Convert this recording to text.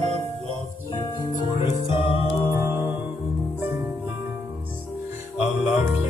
Loved you for 1,000 years. I love you.